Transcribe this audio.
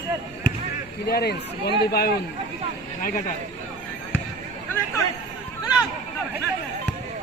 Clearance বনদীপায়ন রায়ঘাটা।